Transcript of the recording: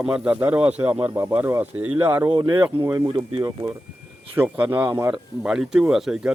আমার দাদারও আছে, আমার বাবারও আছে, ইলা আরও অনেক মুরব্বী অকলর শবখানা আমার বাড়িতেও আছে।